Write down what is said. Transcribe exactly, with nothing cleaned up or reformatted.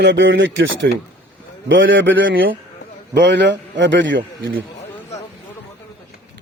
Bir örnek göstereyim. Böyle ebelemiyor. Böyle ebeliyor gibi.